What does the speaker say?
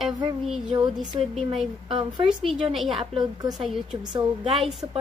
Ever video. This would be my first video na i-upload ko sa YouTube. So guys, support.